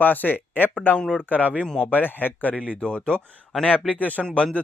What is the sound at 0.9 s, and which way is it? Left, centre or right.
Speech, left.